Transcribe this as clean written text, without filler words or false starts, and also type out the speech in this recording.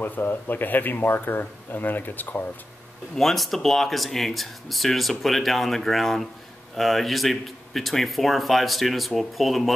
With a heavy marker, and then it gets carved. Once the block is inked, the students will put it down on the ground. Usually between 4 and 5 students will pull the